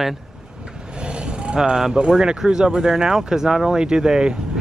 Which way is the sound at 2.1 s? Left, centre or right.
Right.